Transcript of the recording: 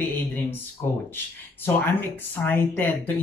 Dreams Coach. So I'm excited to